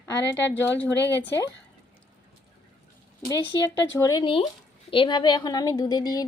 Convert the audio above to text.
আর এটার জল ঝরে গেছে, বেশি একটা ঝরেনি। এভাবে এখন আমি দুধে দিয়ে।